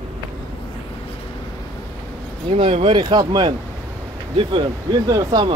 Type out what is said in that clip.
Nina, very hot man. Different. Winter, summer.